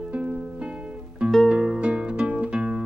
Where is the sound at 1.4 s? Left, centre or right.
Centre.